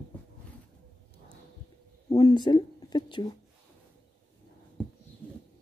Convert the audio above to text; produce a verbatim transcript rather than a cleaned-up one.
وننزل في التوب.